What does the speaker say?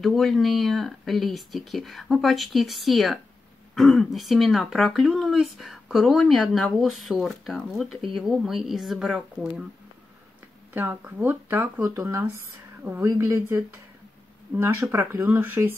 Дольные листики. Ну, почти все семена проклюнулись, кроме одного сорта. Вот его мы и забракуем. Так вот у нас выглядят наши проклюнувшиеся.